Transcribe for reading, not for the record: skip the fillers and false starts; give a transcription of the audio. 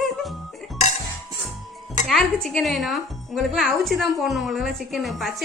யாருக்கு சிக்கன் வேணும்? உங்களுக்குலாம் அவிச்சு தான் போடணும். உங்களுக்குலாம் சிக்கன் பச்சை.